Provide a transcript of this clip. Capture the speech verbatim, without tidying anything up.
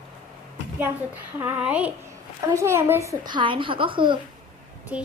อย่างสุดท้ายเอ้ยไม่ใช่ยังไม่สุดท้ายนะคะก็คือ